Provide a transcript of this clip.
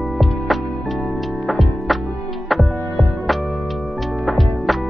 (no speech)